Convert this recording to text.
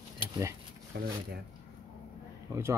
Đẹp nhỉ. Color này đẹp. Cho.